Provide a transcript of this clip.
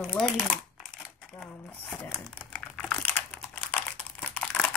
Living Bone Stone.